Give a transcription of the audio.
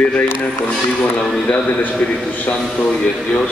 Y reina contigo en la unidad del Espíritu Santo y es Dios.